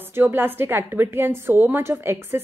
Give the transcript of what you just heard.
Osteoblastic activity and so much of excess